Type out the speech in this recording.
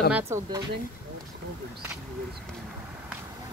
Metal building.